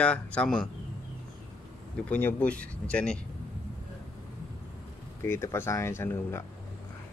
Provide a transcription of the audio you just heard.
Sama. Dia punya bush macam ni. Okay, kita pasang yang sana pula.